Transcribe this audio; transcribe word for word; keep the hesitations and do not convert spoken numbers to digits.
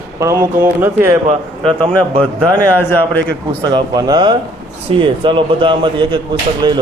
પણ અમુક અમુક નથી આપ્યા. એટલે તમને બધાને આજે આપણે એક એક પુસ્તક આપવાના છીએ. ચાલો, બધા આમાંથી એક એક પુસ્તક લઈ લો.